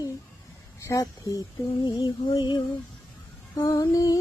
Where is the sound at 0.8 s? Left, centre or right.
Left.